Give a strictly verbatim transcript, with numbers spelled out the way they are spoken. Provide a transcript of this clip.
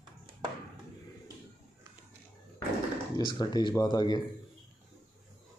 इसका टेस्ट बात आ गया।